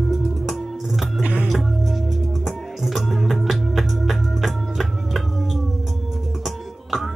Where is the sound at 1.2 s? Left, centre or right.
Right.